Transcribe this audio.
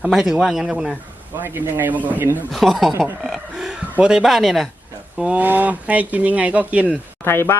ทำไมถึงว่างั้นครับคุณอา ก็ให้กินยังไงมันก็กินครับ อ๋อ วัวไทยบ้านเนี่ยนะอ๋อให้กินยังไงก็กินไทยบ้าน